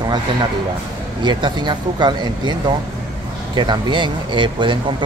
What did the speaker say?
Son alternativas. Y esta sin azúcar entiendo que también pueden